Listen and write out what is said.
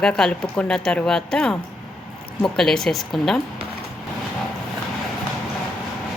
కలుపుకున్న తర్వాత ముక్కలు వేసేసుకుందాం.